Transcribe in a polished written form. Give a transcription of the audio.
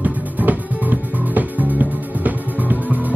(no speech)